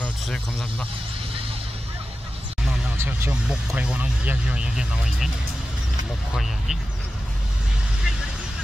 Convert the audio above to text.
주세요. 감사합니다. 안녕하세요. 지금 목화에 관한 이야기가 여기에 나와 있네. 목화 이야기.